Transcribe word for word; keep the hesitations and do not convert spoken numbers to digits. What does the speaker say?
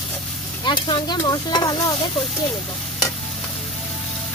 একসঙ্গে মশলা ভালোভাবে কষিয়ে নেব।